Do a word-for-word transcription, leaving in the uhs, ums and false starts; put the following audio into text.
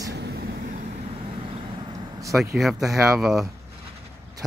It's like you have to have a